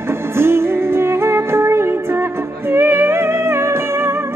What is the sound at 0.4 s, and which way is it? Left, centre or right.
Music, right.